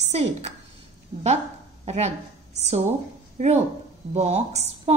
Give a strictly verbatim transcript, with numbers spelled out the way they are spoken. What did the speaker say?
Silk, buck, rug, soap, rope, box.